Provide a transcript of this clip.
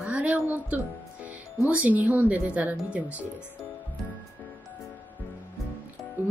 あれほんと、もし日本で出たら見てほしいです。う